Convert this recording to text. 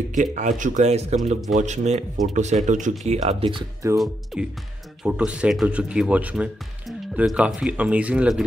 के आ चुका है, इसका मतलब वॉच में फ़ोटो सेट हो चुकी है। आप देख सकते हो कि फ़ोटो सेट हो चुकी है वॉच में, तो ये काफ़ी अमेजिंग लग रही।